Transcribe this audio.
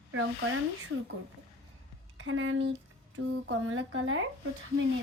রং করা আমি শুরু করব। এখানে আমি একটু কমলা কালার প্রথমে নেব।